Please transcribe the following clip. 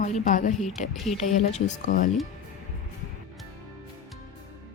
Oil బాగా heat అయ్యేలా చూసుకోవాలి.